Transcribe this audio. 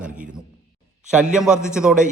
നൽകിയിരുന്നു. ശല്യം വർദ്ധിച്ചതോടെ.